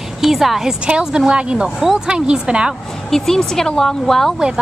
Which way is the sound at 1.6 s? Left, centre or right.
Centre.